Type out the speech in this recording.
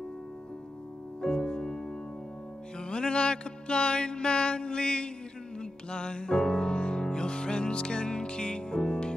You're running like a blind man leading the blind. Your friends can keep you.